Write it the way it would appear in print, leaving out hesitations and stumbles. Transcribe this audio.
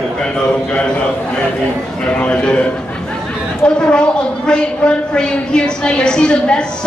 Defend all those guys up. I don't know how I did it. Overall, a great run for you here tonight. Your season best.